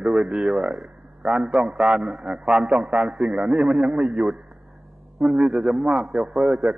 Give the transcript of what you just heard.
ด้วยดีว่าการต้องการความต้องการสิ่งเหล่านี้มันยังไม่หยุด มันมีแต่จะมากจะเฟ้อจะ